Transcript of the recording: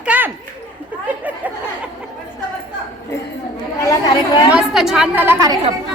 मस्त, छान झाला कार्यक्रम.